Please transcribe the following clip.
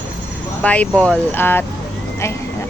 Bible at ay.